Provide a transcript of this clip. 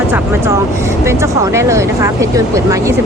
จับมาจองเป็นเจ้าของได้เลยนะคะ เพชรยนต์เปิดมา